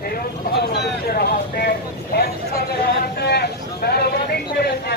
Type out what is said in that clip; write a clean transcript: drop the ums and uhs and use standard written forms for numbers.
মেহরবানি।